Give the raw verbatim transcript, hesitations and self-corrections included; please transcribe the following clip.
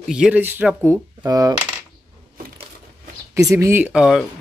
ये रजिस्टर आपको आ, किसी भी आ,